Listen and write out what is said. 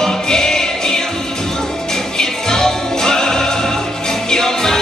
Forget him, it's over. You're